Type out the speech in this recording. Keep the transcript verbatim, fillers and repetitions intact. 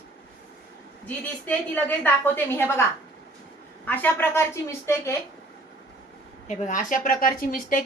जी दिसते ती लगेच दाखवते मी. हे बघा, अशा प्रकारची मिस्टेक आहे. हे बघा, अशा प्रकारची मिस्टेक.